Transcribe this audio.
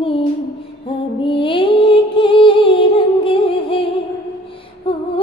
अभी एक रंग है।